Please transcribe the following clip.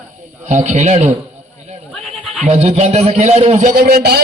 हा खेळाडू. मजबूत बांध्याचा खेळाडू उजव्या कोपऱ्यात.